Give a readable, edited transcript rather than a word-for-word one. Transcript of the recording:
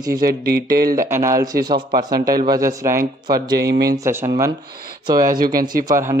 This is a detailed analysis of percentile versus rank for JEE Main session 1. So as you can see, for